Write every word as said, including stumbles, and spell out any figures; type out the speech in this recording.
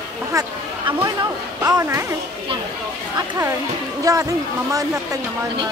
ប្រហិតអាមួយនោះបងណាអត់ឃើញយកនេះមួយម៉ឺនទិញមួយម៉ឺន។